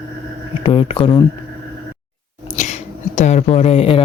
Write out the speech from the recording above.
একটু ওয়েট করুন। তারপরে এরা।